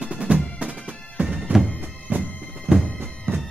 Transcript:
(no speech)